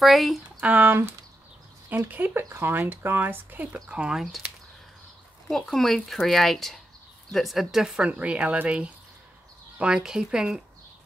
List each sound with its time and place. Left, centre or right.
0.0 s speech: centre
0.6 s speech: centre
5.5 s speech: centre